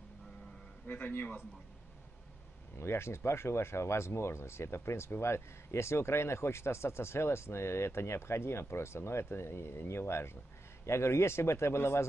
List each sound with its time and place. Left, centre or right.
0.8 s speech: left
2.8 s speech: left